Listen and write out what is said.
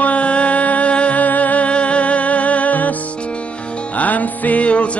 West, and fields.